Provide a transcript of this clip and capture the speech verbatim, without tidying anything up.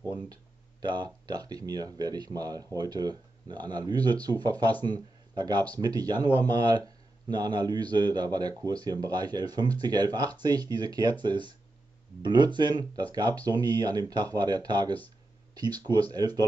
Und da dachte ich mir, werde ich mal heute eine Analyse zu verfassen. Da gab es Mitte Januar mal eine Analyse, da war der Kurs hier im Bereich elf fünfzig, elf achtzig. Diese Kerze ist Blödsinn, das gab es so nie. An dem Tag war der Tagestiefskurs elf Dollar.